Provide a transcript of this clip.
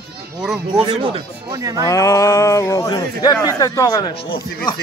Moram, vozimo. A, vozimo. Gde pitaj toga nešto?